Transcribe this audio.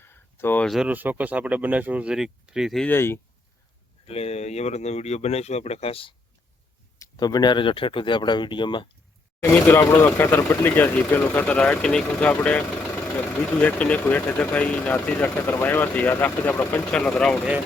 તો જરૂર ચોક્કસ આપણે બનાવીશું, જરીક ફ્રી થઈ જાય એટલે એવરેજનો વિડીયો બનાવીશું આપણે ખાસ. તો બન્યા રહેજો ઠેઠ સુધી આપણા વિડીયોમાં. મિત્રો, આપણો તો ખેતર બદલી ગયા છે. પેલું ખેતર હાંકી નાખ્યું છે આપણે, બીજું હાંકી નાખ્યું હેઠે દેખાય, આ ત્રીજા ખેતરમાં આવ્યા છે. આ આખી આપણે પંચાનો રાઉન્ડ છે.